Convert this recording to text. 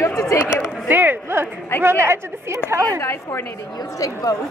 You have to take it. There, look. We're on the edge of the CN Tower. And I coordinated. You have to take both.